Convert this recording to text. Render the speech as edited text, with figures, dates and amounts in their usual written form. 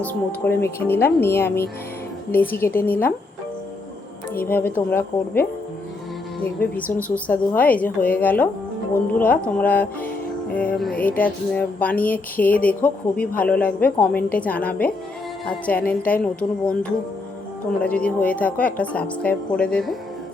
Smooth করে মেখে নিলাম। নিয়ে আমি লেচি কেটে নিলাম। এইভাবে তোমরা করবে, দেখবে ভীষণ সুস্বাদু হয়। এই যে হয়ে গেল। বন্ধুরা, তোমরা এটা বানিয়ে খেয়ে দেখো, খুবই ভালো লাগবে। কমেন্টে জানাবে। আর চ্যানেলটায় নতুন বন্ধু তোমরা যদি হয়ে থাকো, একটা সাবস্ক্রাইব করে দেবে।